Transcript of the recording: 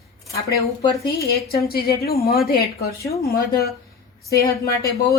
આપણે ઉપરથી 1 ચમચી જેટલું મધ એડ કરશું. મધ સેહત માટે બહુ